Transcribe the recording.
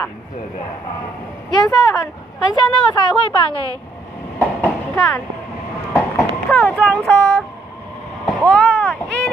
颜色的，颜色很像那个彩绘板哎，你看，特装车，哇。